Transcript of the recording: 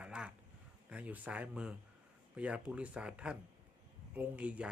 ราชนะอยู่ซ้ายมือ พญาปุริสาท่าน องค์ใหญ่